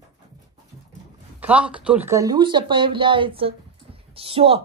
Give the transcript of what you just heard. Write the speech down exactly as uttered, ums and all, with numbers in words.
Как только Люся появляется, все.